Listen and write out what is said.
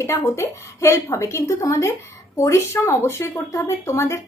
সেটা হতে হেল্প হবে। কিন্তু তোমাদের পরিশ্রম অবশ্যই করতে হবে, তোমাদের।